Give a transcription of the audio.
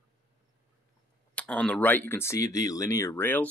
On the right, you can see the linear rails.